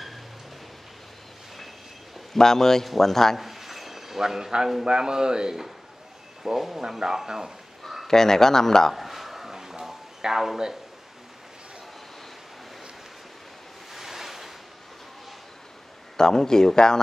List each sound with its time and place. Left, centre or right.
2.3 s speech: centre
3.3 s a sound: centre
4.8 s speech: right
6.4 s speech: centre
8.1 s speech: centre
8.9 s a sound: centre
13.9 s waves: centre
16.2 s speech: left